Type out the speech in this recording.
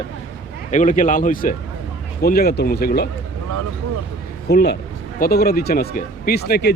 এগুলো কি লাল হয়েছে? কোন জায়গার তরমুজ এগুলো? খুলনার। কত করে দিচ্ছেন আজকে? পিস না কেজি?